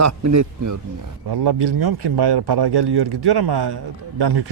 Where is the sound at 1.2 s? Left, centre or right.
Right.